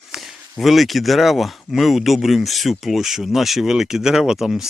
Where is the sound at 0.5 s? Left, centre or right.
Centre.